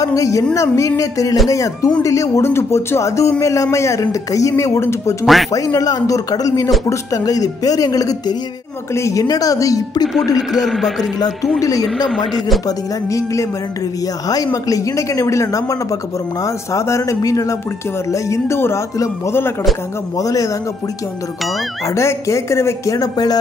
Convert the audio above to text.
பாருங்க, என்ன மீன்னே தெரியலங்க. என் தூண்டிலே ஒடிஞ்சு போச்சு. அதுவுமே இல்லாம என் ரெண்டு கையுமே ஒடிஞ்சு போச்சுங்க. ஃபைனலா அந்த ஒரு கடல் மீனை புடிச்சிட்டாங்க. இது பேர் எங்களுக்கு தெரியவே மக்களே, என்னடா அது இப்படி போட்டு இழுக்கிறாருன்னு பாக்குறீங்களா? தூண்டில என்ன மாட்டிருக்குன்னு பாத்தீங்களா? நீங்களே மிரண்டுருவீங்க. ஹாய் மக்களே, இன்னைக்கு என்ன வீடியோல நம்ம என்ன பார்க்க போறோம்னா, சாதாரண மீனெல்லாம் பிடிக்க வரல. இந்த ஒரு ஆத்துல முதல்ல கிடக்காங்க, முதலே தாங்க பிடிக்க வந்திருக்கோம். அட கேட்கறவே கேன பயலா.